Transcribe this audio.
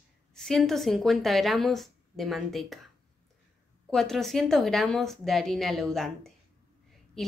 150 gramos de manteca, 400 gramos de harina leudante y